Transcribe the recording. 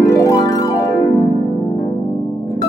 (no speech)